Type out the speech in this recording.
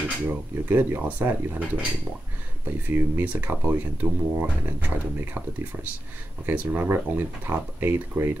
You're good, you're all set, you don't have to do anymore. But if you miss a couple, you can do more and then try to make up the difference. Okay, so remember, only top 8 grade.